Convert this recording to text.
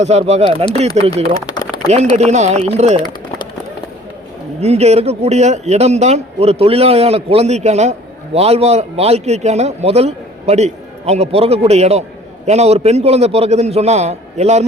சார்பாக நன்றி தெரிவிச்சுக்கிறோம். ஏன்னு கேட்டிங்கன்னா, இன்று இங்கே இருக்கக்கூடிய இடம்தான் ஒரு தொழிலாளியான குழந்தைக்கான வாழ்க்கைக்கான முதல் படி, அவங்க பிறக்கக்கூடிய இடம். ஏன்னா ஒரு பெண் குழந்தை பிறக்குதுன்னு சொன்னால் எல்லாருமே.